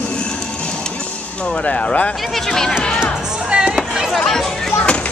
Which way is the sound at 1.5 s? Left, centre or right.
Left.